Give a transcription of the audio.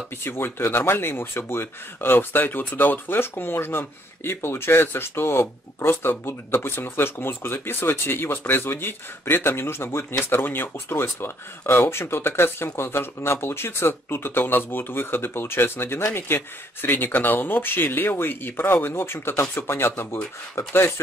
5 вольт нормально ему все будет. Вставить вот сюда вот флешку можно, и получается, что просто буду, допустим, на флешку музыку записывать и воспроизводить, при этом не нужно будет мне стороннее устройство. В общем-то, вот такая схемка у нас должна получиться. Тут это у нас будут выходы, получается, на динамики. Средний канал он общий, левый и правый. Ну, в общем-то, там все понятно будет. Попытаюсь все.